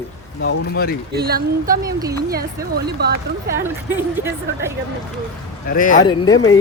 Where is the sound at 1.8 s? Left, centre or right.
Centre.